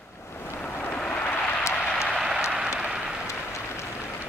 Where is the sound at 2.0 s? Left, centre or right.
Centre.